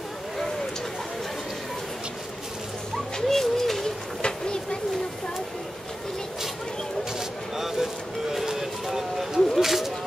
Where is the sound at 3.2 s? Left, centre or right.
Centre.